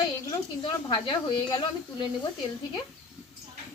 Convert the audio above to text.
এগুলো কিন্তু আমার ভাজা হয়ে গেল, আমি তুলে নেব তেল থেকে।